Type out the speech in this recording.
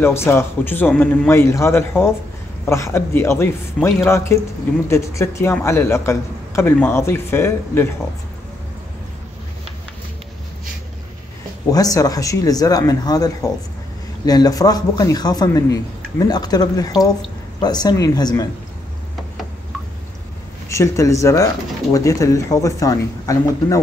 الاوساخ وجزء من المي لهذا الحوض، راح ابدي أضيف مي راكد لمدة 3 أيام على الأقل قبل ما اضيفه للحوض. وهسه راح اشيل الزرع من هذا الحوض لأن الافراخ بقن يخافن مني، من اقترب للحوض رأسا ينهزمن. شلت الزرع ووديته للحوض الثاني على مود منه.